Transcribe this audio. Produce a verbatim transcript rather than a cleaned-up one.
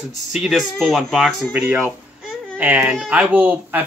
To see this full unboxing video, and I will, if